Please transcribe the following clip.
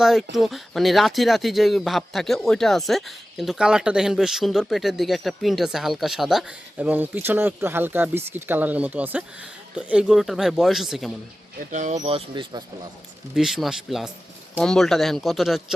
একটু মানে রাথি রাথি যে ভাব থাকে ওইটা আছে, কিন্তু কালারটা দেখেন বেশ সুন্দর। পেটের দিকে একটা প্রিন্ট আছে হালকা সাদা, এবং পিছনেও একটু হালকা বিস্কিট কালারের মতো আছে। তো এই গরুটার ভাই বয়স আছে কেমন? এটাও বয়স 20 মাস প্লাস আছে। 20 মাস প্লাস। কম্বলটা দেখেন কতটা।